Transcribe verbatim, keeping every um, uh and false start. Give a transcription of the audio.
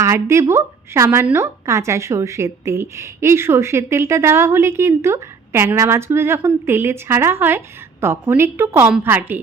আর দেব সামান্য কাঁচা সর্ষের তেল। এই সর্ষের তেলটা দেওয়া হলে কিন্তু ট্যাংরা মাছগুলো যখন তেলে ছাড়া হয় তখন একটু কম ফাটে।